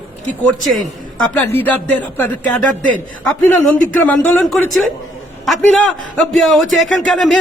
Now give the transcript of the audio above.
কি করছেন আপনার লিডারদের, আপনার ক্যাডারদের? আপনি না নন্দীগ্রাম আন্দোলন করেছিলেন? আপনি না হচ্ছে এখানকার মেয়ে।